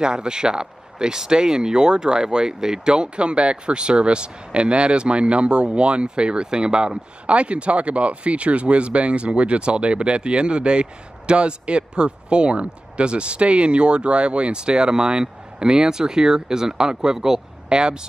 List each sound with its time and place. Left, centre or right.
0.0 s speech: right
7.2 s speech: right; by 17.4 s centre
17.6 s speech: right